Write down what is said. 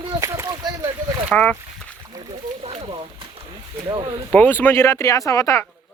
हा पाऊस म्हणजे रात्री असा होता.